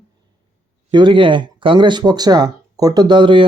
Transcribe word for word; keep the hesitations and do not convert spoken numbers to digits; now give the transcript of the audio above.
ಇವರಿಗೆ ಕಾಂಗ್ರೆಸ್ ಪಕ್ಷ ಕೊಟ್ಟದ್ದಾದರೂ.